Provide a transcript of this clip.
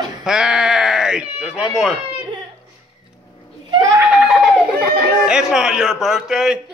Hey! There's one more. It's not your birthday.